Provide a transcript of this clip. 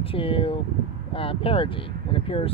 to perigee, when it appears.